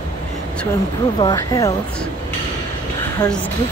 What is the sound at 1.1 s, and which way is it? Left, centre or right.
Speech, centre.